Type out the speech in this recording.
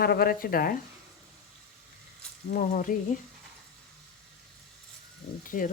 हरभऱ्याची डाळ, मोहरी, जिरं.